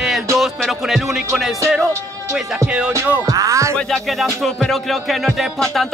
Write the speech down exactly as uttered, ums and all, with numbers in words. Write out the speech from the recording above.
El dos, pero con el uno y con el cero, pues ya quedo yo. Ay. Pues ya quedas tú, pero creo que no eres pa' tanto.